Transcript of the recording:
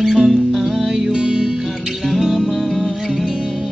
Sumang-ayon ka lamang.